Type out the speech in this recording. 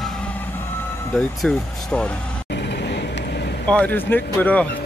Day two starting. All right, this is Nick with